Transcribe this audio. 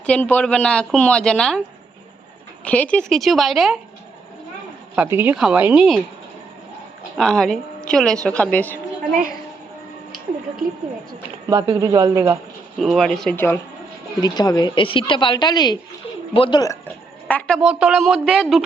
Chain পড়বে না, খুব মজা না? খেয়েছিস কিছু বাইরে? বাপি কিছু খাওয়াইনি? আহারে, চলে এসো, খাবে এসো। আমি দুটো ক্লিপ কিনেছি। বাপি একটু জল দেগা, ওআরএসের জল দিতে হবে। এই সিটটা পাল্টালি? বোতল, একটা বোতলের মধ্যে দুটো।